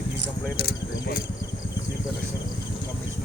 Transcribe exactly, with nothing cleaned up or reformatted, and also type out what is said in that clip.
ഈ complaint Delhi chief election commissioner.